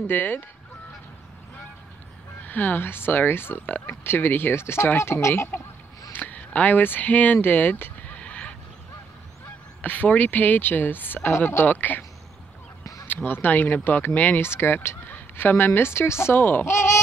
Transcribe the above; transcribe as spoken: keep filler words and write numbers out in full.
Did. Oh, sorry, activity here is distracting me. I was handed forty pages of a book. Well, it's not even a book, manuscript, from a Mister Soul.